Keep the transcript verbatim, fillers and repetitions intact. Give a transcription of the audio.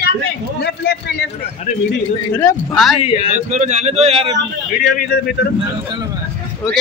Left left में left में। अरे वीडियो इधर। अरे भाई बस करो, जाने दो यार। अभी वीडियो भी इधर भीतर। ओके।